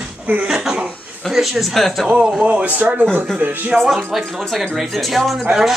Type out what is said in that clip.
Fishes have to. Whoa, whoa, it's starting to look like fish. You know what? It looks like a great fish. The tail on the back.